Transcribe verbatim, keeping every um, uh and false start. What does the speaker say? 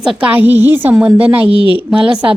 काहीही संबंध नाहीये. मला.